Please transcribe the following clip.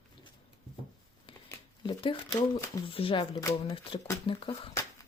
Для тих, хто вже в любовних трикутниках.